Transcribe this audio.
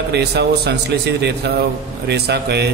રેસાઓ સંશ્લેષિત રેસા કહે.